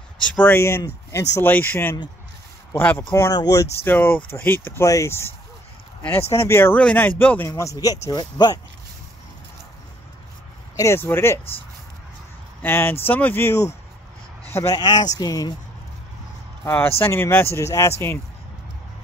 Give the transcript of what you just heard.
Spray in insulation. We'll have a corner wood stove to heat the place. And it's going to be a really nice building once we get to it, but it is what it is. And some of you have been asking, sending me messages asking,